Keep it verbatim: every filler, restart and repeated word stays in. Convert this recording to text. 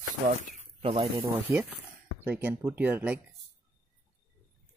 Slot provided over here, so you can put your leg.